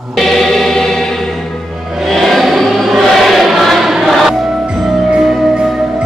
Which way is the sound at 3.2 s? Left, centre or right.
Centre.